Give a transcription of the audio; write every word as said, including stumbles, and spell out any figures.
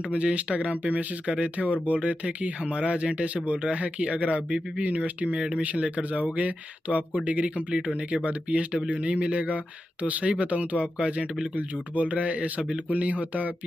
मुझे इंस्टाग्राम पे मैसेज कर रहे थे और बोल रहे थे कि हमारा एजेंट ऐसे बोल रहा है कि अगर आप बीपीपी यूनिवर्सिटी में एडमिशन लेकर जाओगे तो आपको डिग्री कंप्लीट होने के बाद पीएसडब्ल्यू नहीं मिलेगा। तो सही बताऊं तो आपका एजेंट बिल्कुल झूठ बोल रहा है, ऐसा बिल्कुल नहीं होता।